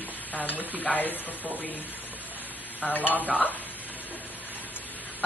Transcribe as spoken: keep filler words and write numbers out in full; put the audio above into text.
um, with you guys before we uh, logged off.